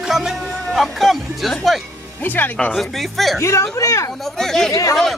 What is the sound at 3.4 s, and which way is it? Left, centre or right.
Speech, left.